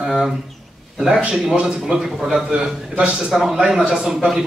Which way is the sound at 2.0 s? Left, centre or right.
Centre.